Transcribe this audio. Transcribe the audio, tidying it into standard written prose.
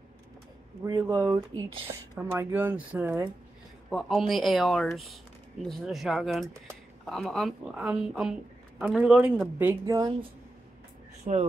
Reload each of my guns today. Well, only ARs. This is a shotgun. I'm reloading the big guns. So.